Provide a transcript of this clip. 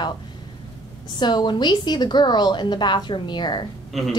So when we see the girl in the bathroom mirror,